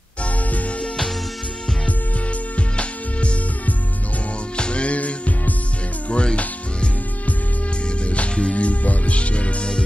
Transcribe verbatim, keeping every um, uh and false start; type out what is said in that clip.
You know what I'm saying? And Grace, man. Me and S Q U about to shut another